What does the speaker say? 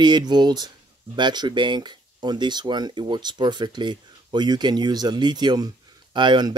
8 volt battery bank on this one, it works perfectly, or you can use a lithium ion.